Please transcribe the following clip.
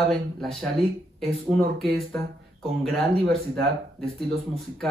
La Xalik es una orquesta con gran diversidad de estilos musicales.